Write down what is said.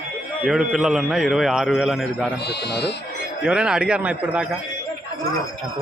ఏడు పిల్లలు ఉన్నాయి. 26,000 అనేది బేరం చెప్తున్నారు. ఎవరైనా అడిగారు నా ఇప్పటిదాకా? ఎంత?